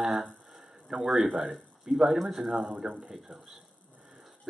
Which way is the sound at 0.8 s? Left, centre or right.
Right.